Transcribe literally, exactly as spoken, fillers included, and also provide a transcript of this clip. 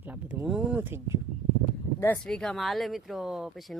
એટલે આ બધું ઊનું ઊનું થઈ ગયું. દસ વીઘામાં હાલે મિત્રો, પછી.